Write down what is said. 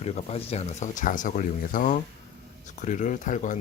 스크류가 빠지지 않아서 자석을 이용해서 스크류를 탈거한.